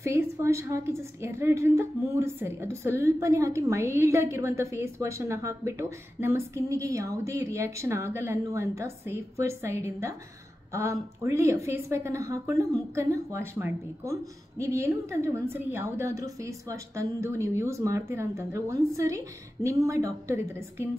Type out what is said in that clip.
Face wash ಹಾಕಿ just 2ರಿಂದ 3 ಸರಿ, ಅದು ಸ್ವಲ್ಪನೇ ಹಾಕಿ ಮೈಲ್ಡಾಗಿರುವಂಥ ಫೇಸ್ ವಾಶನ್ನು ಹಾಕಿಬಿಟ್ಟು ನಮ್ಮ ಸ್ಕಿನ್ನಿಗೆ ಯಾವುದೇ ರಿಯಾಕ್ಷನ್ ಆಗಲ್ಲ ಅನ್ನುವಂಥ ಸೇಫರ್ ಸೈಡಿಂದ ಒಳ್ಳೆಯ ಫೇಸ್ ಪ್ಯಾಕನ್ನು ಹಾಕ್ಕೊಂಡು ಮುಖನ ವಾಶ್ ಮಾಡಬೇಕು. ನೀವು ಏನು ಅಂತಂದರೆ ಒಂದ್ಸರಿ ಯಾವುದಾದ್ರೂ ಫೇಸ್ ವಾಶ್ ತಂದು ನೀವು ಯೂಸ್ ಮಾಡ್ತೀರಾ ಅಂತಂದರೆ ಒಂದ್ಸರಿ ನಿಮ್ಮ ಡಾಕ್ಟರ್ ಇದ್ದರೆ ಸ್ಕಿನ್